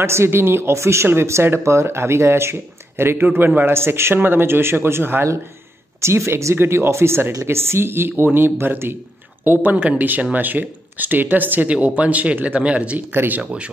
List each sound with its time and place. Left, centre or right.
0.0 s a man's voice: right
5.9 s a man's voice: right
13.1 s a man's voice: right
13.4 s speech: centre